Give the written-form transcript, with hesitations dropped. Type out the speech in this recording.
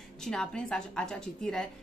Cine a prins acea citire.